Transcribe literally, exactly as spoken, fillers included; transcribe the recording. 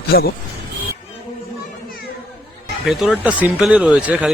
দেখো, ভেতরেরটা সিম্পলই রয়েছে খালি।